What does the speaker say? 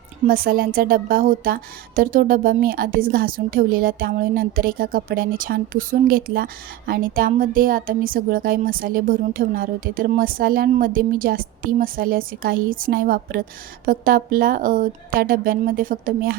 मसाल्यांचा डब्बा होता, तर तो डब्बा मी आधीच घासून ठेवलेला, त्यामुळे नंतर एका कपड्याने छान पुसून घेतला आणि त्यामध्ये आता मी सगळं काही मसाले भरून ठेवणार होते. तर मसाल्यांमध्ये मी जास्ती मसाले असे काहीच नाही वापरत, फक्त आपला त्या डब्यांमध्ये फक्त मी.